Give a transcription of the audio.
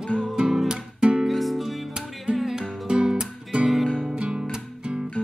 Ahora que estoy muriendo.